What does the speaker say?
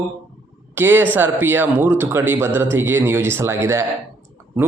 ಕೆಎಸ್ಆರ್ಪಿಯ ಮೂರು ತುಕಡಿ ಭದ್ರತೆಗೆ ನಿಯೋಜಿಸಲಾಗಿದೆ.